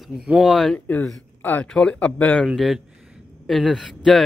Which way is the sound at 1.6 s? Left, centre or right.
Centre.